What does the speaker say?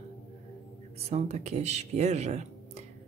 Są takie świeże.